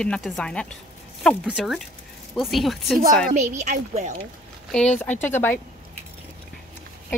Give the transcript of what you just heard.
Did not design it. It's not a wizard. We'll see what's inside. Maybe I will. It is, I took a bite.